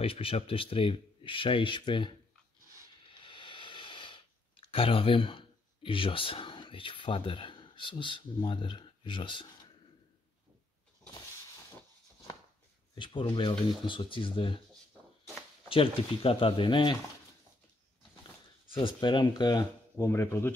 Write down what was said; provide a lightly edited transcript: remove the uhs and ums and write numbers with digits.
14, 73, 16, care o avem jos. Deci father sus, mother jos. Deci porumbei au venit însoțiți de certificat ADN. Să sperăm că vom reproduce.